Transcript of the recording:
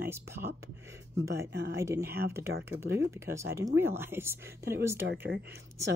Nice pop, but I didn't have the darker blue because I didn't realize that it was darker. So.